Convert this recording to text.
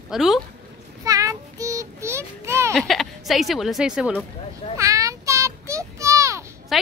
परू सही से बोलो, सही से बोलो।